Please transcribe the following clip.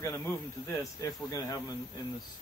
We're going to move them to this if we're going to have them in this.